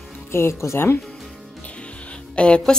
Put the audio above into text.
Che cos'è? Questa